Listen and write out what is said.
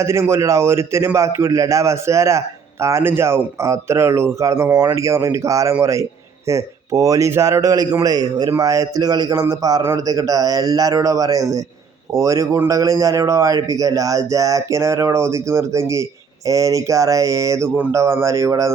എല്ലാത്തിനും കൊല്ലടാ, ഒരുത്തനും ബാക്കി വിടില്ല. ഡാ ബസ്സുകാരാ, താനും ചാവും, അത്രേ ഉള്ളൂ. കടന്ന് ഹോണടിക്കാൻ തുടങ്ങിയിട്ട് കാലം കുറേ. പോലീസുകാരോട് കളിക്കുമ്പോഴേ ഒരു മയത്തിൽ കളിക്കണമെന്ന് പറഞ്ഞു കൊടുത്തേക്കട്ടാ എല്ലാവരോടാ പറയുന്നത്. ഒരു ഗുണ്ടകളെയും ഞാനിവിടെ വാഴിപ്പിക്കല്ല. ആ ജാക്കിനെ വരെ ഇവിടെ ഒതുക്കി നിർത്തെങ്കിൽ എനിക്കറിയാം ഏത് ഗുണ്ട വന്നാലും ഇവിടെ.